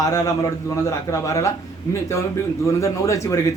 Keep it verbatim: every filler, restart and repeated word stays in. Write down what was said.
बाराला मला वाटतं दोन हजार अकरा बाराला मी तेव्हा मी दोन हजार नऊलाची वर्ग.